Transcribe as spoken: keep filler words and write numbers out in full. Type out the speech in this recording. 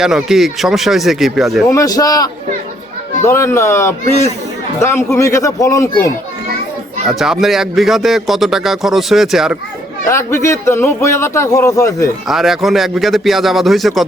কেন, কি সমস্যা হয়েছে কি পেঁয়াজের? সমস্যা ধরেন পিস দাম কমে গেছে, ফলন কম। আচ্ছা, আপনার এক বিঘাতে কত টাকা খরচ হয়েছে? আর এক বিঘি নব্বই হাজার টাকা খরচ হয়েছে। আর এখন এক বিঘাতে পেঁয়াজ আবাদ হয়েছে কত?